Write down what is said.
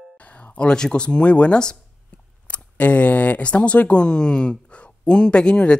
Hola chicos, muy buenas. Estamos hoy con un pequeño